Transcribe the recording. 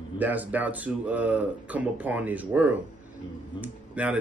that's about to come upon this world. Now, the